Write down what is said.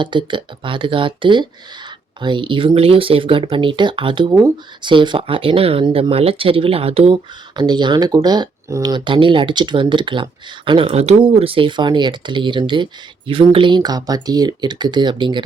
பாதுகாத்து இவங்களையும் சேஃப்கார்டு பண்ணிவிட்டு அதுவும் சேஃபாக. ஏன்னா அந்த மலைச்சரிவில் அதுவும் அந்த யானை கூட தண்ணியில் அடிச்சிட்டு வந்திருக்கலாம். ஆனால் அதுவும் ஒரு சேஃபான இடத்துல இருந்து இவங்களையும் காப்பாற்றி இருக்குது அப்படிங்கிறது.